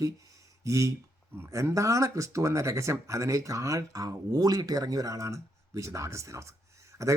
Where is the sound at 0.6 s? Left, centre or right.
Right.